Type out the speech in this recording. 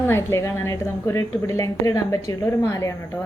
നന്നായിട്ടില്ലേ കാണാനായിട്ട്? നമുക്കൊരു 8 പിടി ലെങ്ത്തിൽ ഇടാൻ പറ്റിയുള്ള ഒരു മാലയാണ് കേട്ടോ.